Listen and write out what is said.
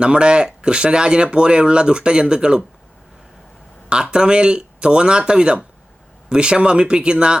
നമ്മുടെ കൃഷ്ണരാജിനെ പോലെയുള്ള ദുഷ്ടജന്തുക്കളും അത്രമേൽ തോന്നാത്ത വിധം വിഷം വമിപ്പിക്കുന്ന